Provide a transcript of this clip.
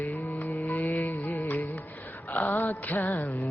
Akan.